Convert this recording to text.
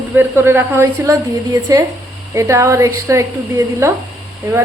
বের করে রাখা হয়েছিল, দিয়ে দিয়েছে। এটা আবার এক্সট্রা একটু দিয়ে দিল। এবার।